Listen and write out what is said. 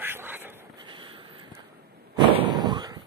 Пошла.